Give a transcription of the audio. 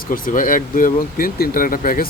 করছি ভাই, 1, 2 এবং 3, তিনটার একটা প্যাকেজ।